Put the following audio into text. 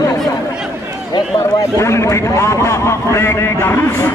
Bowling feet up, break the rules.